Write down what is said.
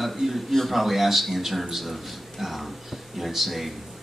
You're probably asking in terms of, you might say,